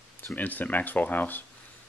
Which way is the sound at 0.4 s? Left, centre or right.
Left.